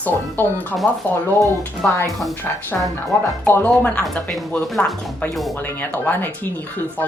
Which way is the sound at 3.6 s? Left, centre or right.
Left.